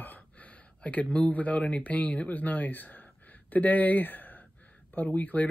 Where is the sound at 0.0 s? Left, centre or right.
Left.